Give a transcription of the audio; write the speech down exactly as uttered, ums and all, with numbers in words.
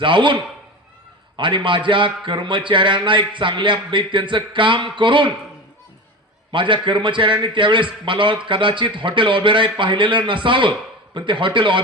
जाऊन आणि माझ्या कर्मचाऱ्यांना एक चांगल्या त्यांचं काम करून, माझ्या कर्मचाऱ्यांनी त्यावेळेस मला कदाचित हॉटेल ओबेराय पाहिलेलं नसावं, पण ते हॉटेल.